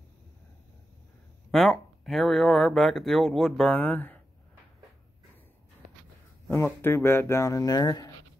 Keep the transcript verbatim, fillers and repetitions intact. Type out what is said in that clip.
Well, here we are back at the old wood burner. Doesn't look too bad down in there.